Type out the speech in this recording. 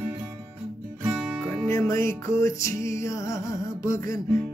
कन्यामैको chia बगान।